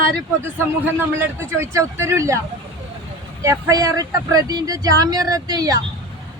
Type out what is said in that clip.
ആര് പൊതുസമൂഹം നമ്മളെടുത്ത് ചോദിച്ച ഉത്തരവില്ല. FIR ഇട്ട പ്രതിന്റെ ജാമ്യം റദ്ദ് ചെയ്യാം.